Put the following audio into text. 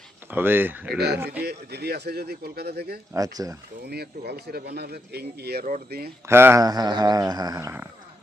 হবে। এটা দিদি দিদি আসে যদি কলকাতা থেকে, আচ্ছা, তো উনি একটু ভালো সেটা বানাবে এই ইয়ে রড দিয়ে। হ্যাঁ হ্যাঁ হ্যাঁ হ্যাঁ হ্যাঁ হ্যাঁ হ্যাঁ।